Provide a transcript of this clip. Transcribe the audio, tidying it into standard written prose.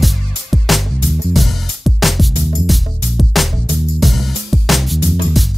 (no speech)